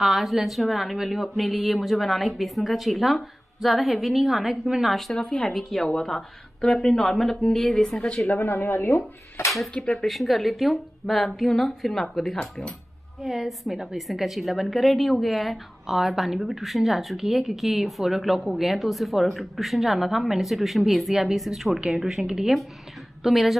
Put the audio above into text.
आज लंच में बनाने वाली हूँ अपने लिए, मुझे बनाना एक बेसन का चीला। ज़्यादा हैवी नहीं खाना है क्योंकि मैंने नाश्ता काफ़ी हैवी किया हुआ था, तो मैं अपने नॉर्मल अपने लिए बेसन का चीला बनाने वाली हूँ। मैं इसकी प्रिपरेशन कर लेती हूँ, बनाती हूँ ना, फिर मैं आपको दिखाती हूँ। यस, मेरा बेसन का चीला बनकर रेडी हो गया है। और पानी भी ट्यूशन जा चुकी है क्योंकि 4 o'clock हो गए हैं, तो उसे 4 o'clock tuition जाना था। मैंने उसे ट्यूशन भेज दिया, अभी उसे छोड़ के आई हूँ ट्यूशन के लिए। तो मेरा जब